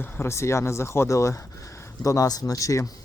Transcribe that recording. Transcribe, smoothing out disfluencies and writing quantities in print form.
Росіяни заходили до нас вночі.